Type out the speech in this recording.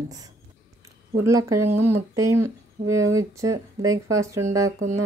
ഉരുളക്കിഴങ്ങും മുട്ടയും ഉപയോഗിച്ച് ബ്രേക്ക്ഫാസ്റ്റ് ഉണ്ടാക്കുന്ന.